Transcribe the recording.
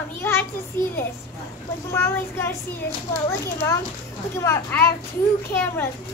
You have to see this. Like, Mom is gonna see this. Well, look at Mom. Look at Mom. I have two cameras.